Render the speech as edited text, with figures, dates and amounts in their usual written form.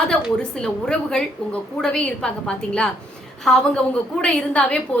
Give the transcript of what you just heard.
ஒரு சில உறவுகள் உங்க கூடவே இருப்பாங்க பாத்தீங்களா? அவங்க உங்க கூட இருந்தாவே போதும்.